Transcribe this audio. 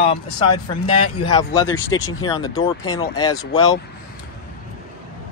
Aside from that, you have leather stitching here on the door panel as well.